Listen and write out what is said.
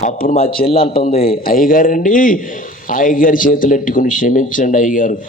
అప్పుడు మా చెల్లి అంటుంది, అయ్యగారండి, అయ్యగారి చేతులు ఎట్టుకుని క్షమించండి అయ్యగారు.